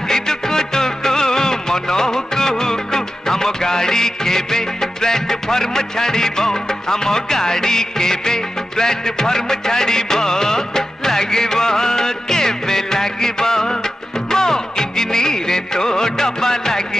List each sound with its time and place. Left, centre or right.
0.1 s music: centre